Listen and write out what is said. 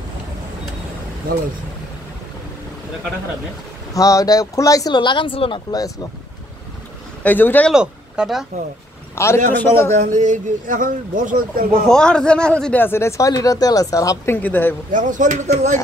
ভালো আছে। এটা কাটা খারাপ না? হ্যাঁ, এটা খোলাই ছিল, লাগান ছিল না, খোলাই ছিল। এই যে উঠে গেল কাটা। আর একটু এখন বসো হওয়ার জেনারেল যেটা আছে, এটা 6 লিটার তেল আছে, আর হাফ ট্যাঙ্কি দেখাইবো। এখন 6 লিটার তেল।